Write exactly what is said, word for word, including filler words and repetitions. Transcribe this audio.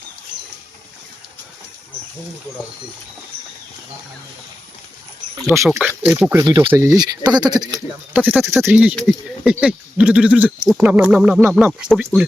দর্শক, এই পুকুরে দুইটা অবস্থা। এই তাতে তাতে তাতে তাতে তাতে এই এই এই দুটো দুটো দুটো, উঠ, নাম নাম নাম নাম নাম নাম, ওবি।